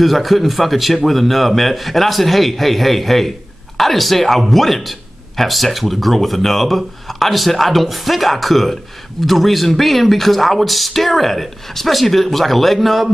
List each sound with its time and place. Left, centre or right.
0.0 s a man's voice: centre